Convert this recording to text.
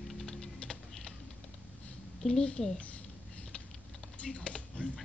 Eliges.